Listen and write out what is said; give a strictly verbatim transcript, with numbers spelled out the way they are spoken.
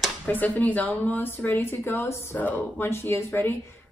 Persephone's almost ready to go, so when she is ready,